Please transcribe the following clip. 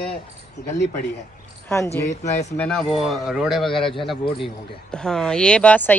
गली पड़ी है। हाँ जी। ये इतना इसमें ना वो रोड़े वगैरह जो है ना वो नहीं होंगे। हाँ ये बात सही।